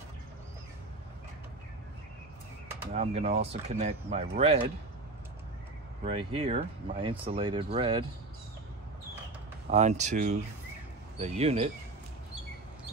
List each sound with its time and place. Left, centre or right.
2.9 s speech: right
6.0 s speech: right
9.7 s speech: right